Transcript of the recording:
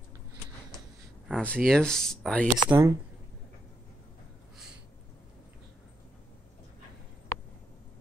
Así es, ahí están.